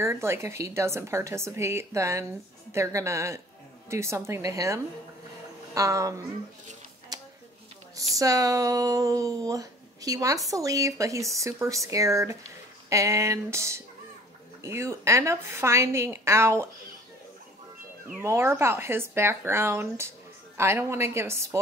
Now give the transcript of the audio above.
Like, if he doesn't participate, then they're gonna do something to him. So he wants to leave, but he's super scared, and you end up finding out more about his background. I don't want to give